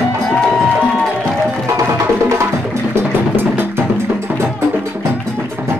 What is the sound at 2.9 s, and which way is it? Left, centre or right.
Music, right.